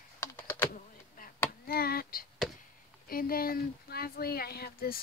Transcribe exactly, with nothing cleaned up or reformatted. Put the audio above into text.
Put the lid back on that. And then lastly, I have this.